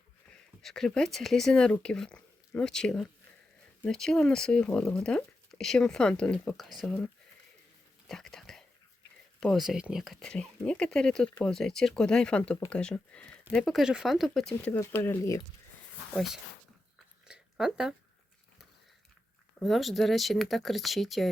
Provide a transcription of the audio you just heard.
Шкребеться, лізе на руки. Навчила. Навчила на свою голову, да? І ще вам фанту не показувала. Так. Повзають некоторі. Некоторі тут повзають. Сірко, дай фанту покажу. Дай покажу фанту, потім тебе пожалію. Ось. Фанта. Вона вже, до речі, не так кричить. Я